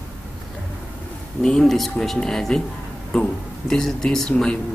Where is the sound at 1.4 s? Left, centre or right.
Centre.